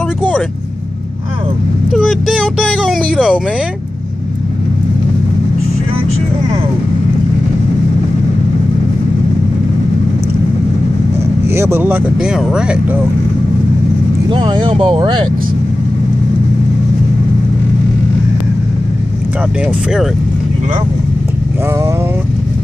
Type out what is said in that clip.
Recording. Oh. Do a damn thing on me though, man. She on chill mode. Yeah, but like a damn rat though. You know I am about rats. Goddamn ferret. You love him. Nah.